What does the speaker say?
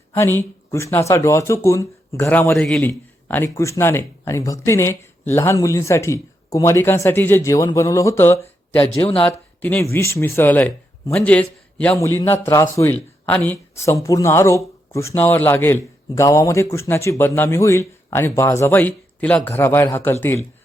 आणि कृष्णाचा डोळा चुकून घरामध्ये गेली आणि कृष्णाने आणि भक्तीने लहान मुलींसाठी, कुमारिकांसाठी जे जेवण बनवलं होतं त्या जेवणात तिने विष मिसळलंय. म्हणजेच या मुलींना त्रास होईल आणि संपूर्ण आरोप कृष्णावर लागेल, गावामध्ये कृष्णाची बदनामी होईल आणि बाळजाबाई तिला घराबाहेर हाकलतील.